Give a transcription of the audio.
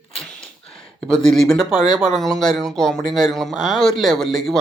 ഇപ്പോൾ ദിലീപിന്റെ പഴയ പടങ്ങളും കാര്യങ്ങളും കോമഡിയും കാര്യങ്ങളും ആ ഒരു ലെവലിലേക്ക്.